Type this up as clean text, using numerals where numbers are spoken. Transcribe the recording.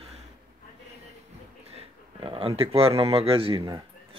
Антикварного магазина.